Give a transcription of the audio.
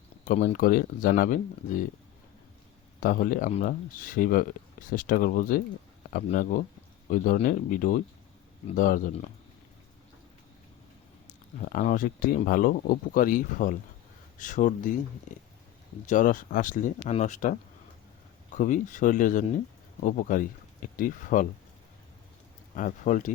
Comment করে জানাবেন, যে তাহলে আমরা সেইভাবে চেষ্টা করব যে আপনাকে ওই ধরনের ভিডিও দেওয়ার জন্য। আনারস একটি ভালো উপকারী ফল। সর্দি জ্বর আসলে আনারসটা খুবই শরীরের জন্য উপকারী একটি ফল। আর ফলটি।